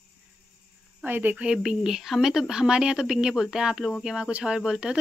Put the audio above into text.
और ये देखो ये बिंगे, हमें तो हमारे यहाँ तो बिंगे बोलते हैं, आप लोगों के वहाँ कुछ और बोलते हो। तो।